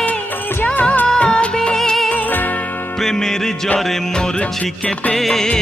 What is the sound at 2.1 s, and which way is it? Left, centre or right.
Music, left.